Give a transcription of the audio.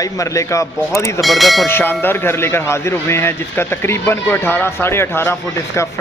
मरले का बहुत ही ज़बरदस्त और शानदार घर लेकर हाजिर हुए हैं, जिसका तकरीबन कोई 18 18.5 फुट इसका।